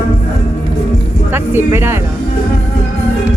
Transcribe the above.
สัก10ไม่ได้เหรอ?